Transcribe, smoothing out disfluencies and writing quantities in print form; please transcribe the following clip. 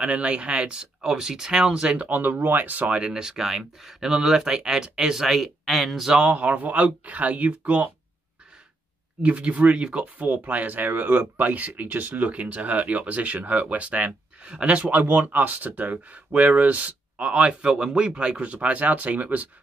And then they had, obviously, Townsend on the right side in this game. Then on the left, they had Eze and Zaha. I thought, okay, you've got four players here who are basically just looking to hurt the opposition, hurt West Ham. And that's what I want us to do. Whereas I felt when we played Crystal Palace, our team, it was